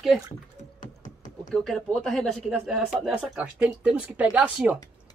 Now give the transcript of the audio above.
Quê? Porque eu quero pôr outra remessa aqui nessa caixa. Temos que pegar assim, ó.